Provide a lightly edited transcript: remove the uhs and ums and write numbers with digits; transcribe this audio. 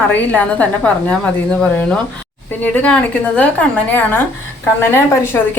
അറിയില്ല എന്ന് തന്നെ പറഞ്ഞാൽ മതി എന്ന് പറയുന്നു. പിന്നീട് കാണിക്കുന്നത് കണ്ണനെയാണ്. കണ്ണനെ പരിശോധിക്കാൻ.